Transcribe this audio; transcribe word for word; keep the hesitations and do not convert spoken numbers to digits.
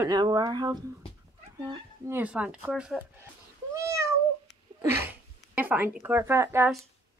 Don't know where I have them. Yeah, I need to find the carpet. Meow. I find the carpet, guys.